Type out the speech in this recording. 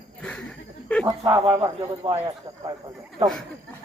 मग आबाळ भरल्यागत बाय असतात काय काय.